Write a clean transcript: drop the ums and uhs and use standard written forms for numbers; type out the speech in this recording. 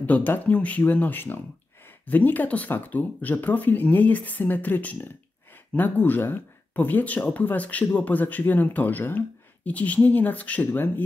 Dodatnią siłę nośną. Wynika to z faktu, że profil nie jest symetryczny. Na górze powietrze opływa skrzydło po zakrzywionym torze i ciśnienie nad skrzydłem.